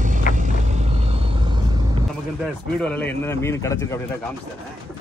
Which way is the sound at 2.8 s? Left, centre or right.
Centre.